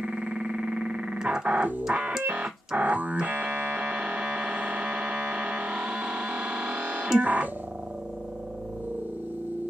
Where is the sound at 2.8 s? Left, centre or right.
Right.